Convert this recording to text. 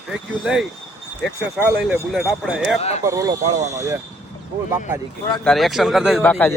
ભેગ્યું લઈ એક્સેસ આ લઈ લે બુલેટ, આપણે એક નંબર રોલો પાડવાનો છે. ફૂલ બાકાજી. તારે એક્શન કરતા જ બાકાજી.